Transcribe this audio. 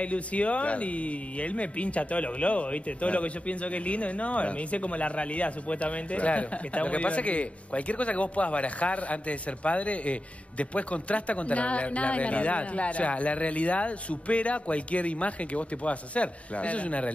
Ilusión y él me pincha todos los globos, ¿viste? Todo lo que yo pienso que es lindo, no, me dice como la realidad, supuestamente. Claro. Lo que pasa es que cualquier cosa que vos puedas barajar antes de ser padre, después contrasta contra la realidad. Claro. O sea, la realidad supera cualquier imagen que vos te puedas hacer. Claro. Eso es una realidad.